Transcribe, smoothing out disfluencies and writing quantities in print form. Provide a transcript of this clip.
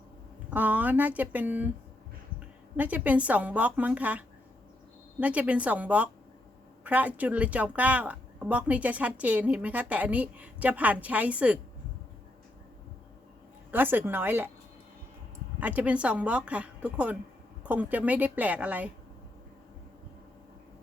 อ๋อ น่าจะเป็นสองบล็อกมั้งคะ น่าจะเป็นสองบล็อก พระจุลจอมเกล้าบล็อกนี้จะชัดเจนเห็นไหมคะ แต่อันนี้จะผ่านใช้ศึก ก็ศึกน้อยแหละ อาจจะเป็นสองบล็อกค่ะ ทุกคนคงจะไม่ได้แปลกอะไร